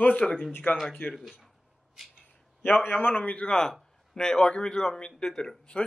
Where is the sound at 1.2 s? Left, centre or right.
Centre.